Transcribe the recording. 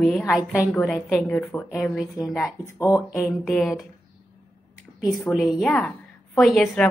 I thank God for everything, that it all ended peacefully. Yeah, 4 years.